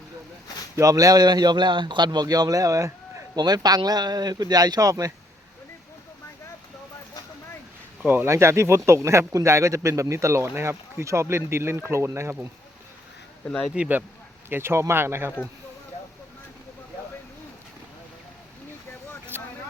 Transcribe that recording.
ยอมแล้วใช่ไหมยอมแล้วควันบอกยอมแล้วนะบอกไม่ฟังแล้วคุณยายชอบไหม ก็หลังจากที่ฝนตกนะครับ คุณยายก็จะเป็นแบบนี้ตลอดนะครับ คือชอบเล่นดินเล่นโคลนนะครับ ผม เป็นอะไรที่แบบแกชอบมากนะครับผม